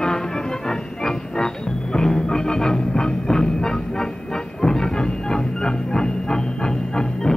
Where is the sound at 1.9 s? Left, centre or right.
Centre.